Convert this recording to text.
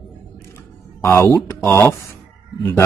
Out of the